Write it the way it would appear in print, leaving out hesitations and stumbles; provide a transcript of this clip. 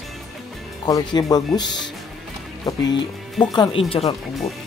Koleksinya bagus, tapi bukan incaran Ogut.